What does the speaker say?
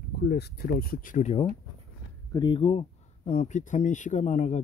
콜레스테롤 수치를요. 그리고 비타민 C가 많아가지고.